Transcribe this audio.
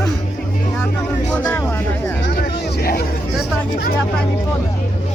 Ja to bym podała, no ja. Chce pani, czy ja pani podam?